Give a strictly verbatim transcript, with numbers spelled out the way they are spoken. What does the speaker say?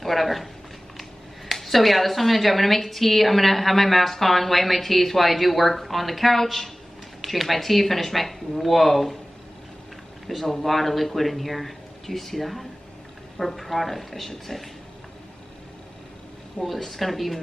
Whatever. So yeah, that's what I'm gonna do. I'm gonna make tea. I'm gonna have my mask on, whiten my teeth while I do work on the couch. Drink my tea, finish my, whoa. There's a lot of liquid in here. Do you see that? Or product, I should say. Whoa, this is gonna be